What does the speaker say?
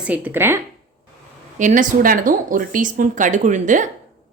சேர்த்துக்கிறேன். எண்ணெய் சூடானதும் ஒரு டீஸ்பூன் கடுகுழுந்து.